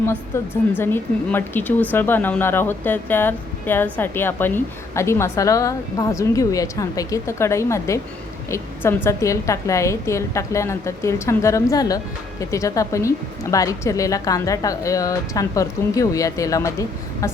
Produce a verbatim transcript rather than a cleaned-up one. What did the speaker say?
मस्त झणझणीत मटकीची उसळ बनवणार आहोत. तर त्या त्यासाठी आपण आधी मसाला भाजून घेऊया छानपैकी. तर कढईमध्ये एक चमचा तेल टाकलं आहे. तेल टाकल्यानंतर तेल छान गरम झालं की त्याच्यात आपण बारीक चिरलेला कांदा टाक छान परतून घेऊया तेलामध्ये.